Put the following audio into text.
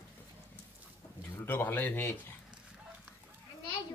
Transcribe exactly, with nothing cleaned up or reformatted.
ঝোলটা ভালোই হয়েছে।